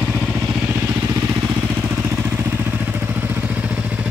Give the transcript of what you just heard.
(no speech)